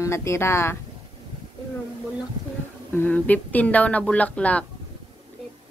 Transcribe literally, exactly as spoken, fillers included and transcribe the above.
Natira. Limang bulaklak. Mm, fifteen daw na bulaklak.